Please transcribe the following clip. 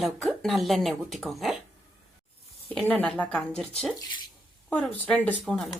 அளவுக்கு நல்லெண்ணெய் ஊற்றிக்கோங்க. எண்ணெய் நல்லா காஞ்சிருச்சு. ஒரு 2 ஸ்பூன் அளவுக்கு.